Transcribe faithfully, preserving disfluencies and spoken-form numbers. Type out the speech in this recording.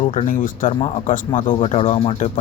Training વિસ્તારમાં અકસ્માતો ઘટાડવા માટે.